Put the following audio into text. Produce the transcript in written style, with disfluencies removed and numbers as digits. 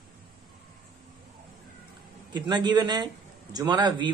कितना गिवन है? जो हमारा v।